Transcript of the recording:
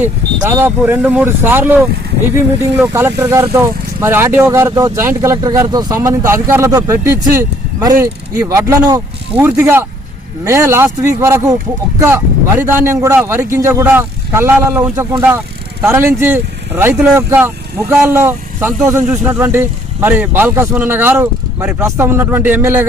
దాదాపు 2-3 సార్లు రివ్యూ మీటింగ్లు కలెక్టర్ గారితో, మరి ఆర్డీఓ గారితో, జాయింట్ కలెక్టర్ గారితో, సంబంధిత అధికారులతో పెట్టించి మరి ఈ వడ్లను పూర్తిగా మే లాస్ట్ వీక్ వరకు ఒక్క వరి ధాన్యం కూడా, వరి గింజ కూడా కల్లాలలో ఉంచకుండా తరలించి రైతుల యొక్క ముఖాల్లో సంతోషం చూసినటువంటి మరి బాల్క సుమనన్న గారు, మరి ప్రస్తుతం ఉన్నటువంటి ఎమ్మెల్యే.